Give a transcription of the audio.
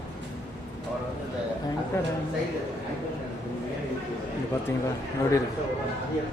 இது பார்த்தீங்களா எப்படி இருக்கு?